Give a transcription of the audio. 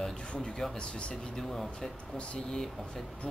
Du fond du cœur, parce que cette vidéo est en fait conseillée en fait pour